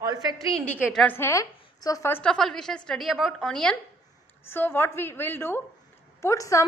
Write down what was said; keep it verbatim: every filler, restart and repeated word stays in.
Olfactory indicators हैं। So first of all we shall study about onion. So what we will do, put some.